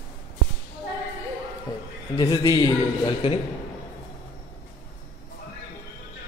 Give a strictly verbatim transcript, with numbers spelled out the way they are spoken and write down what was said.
This is the balcony.